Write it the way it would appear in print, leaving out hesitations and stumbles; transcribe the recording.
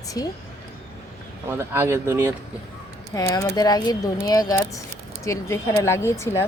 আমাদের আগের দুনিয়া থেকে। হ্যাঁ, আমাদের আগের ধনিয়া গাছ যেখানে লাগিয়েছিলাম।